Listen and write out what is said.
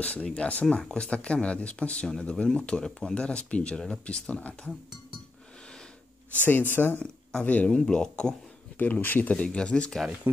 Dei gas, ma questa camera di espansione dove il motore può andare a spingere la pistonata senza avere un blocco per l'uscita dei gas di scarico.